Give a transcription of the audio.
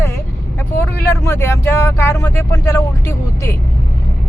Four व्हीलरमध्ये, आमच्या कारमध्ये पण त्याला उलटी होते.